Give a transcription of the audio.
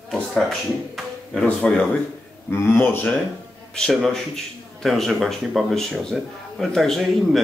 Postaci rozwojowych może przenosić tęże właśnie babesiozę, ale także inne.